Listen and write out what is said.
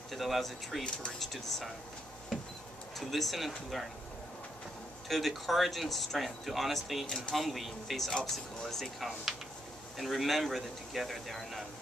That allows a tree to reach to the sun. To listen and to learn. To have the courage and strength to honestly and humbly face obstacles as they come, and remember that together there are none.